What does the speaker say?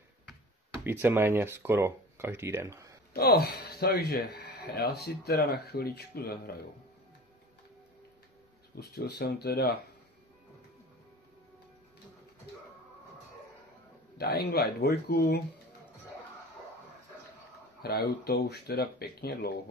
Víceméně skoro každý den. No, takže já si teda na chviličku zahraju. Spustil jsem teda Dying Light 2. Hraju to už teda pěkně dlouho.